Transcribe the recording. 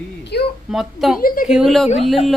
మొత్తం క్యూలో బిల్లుల్లో.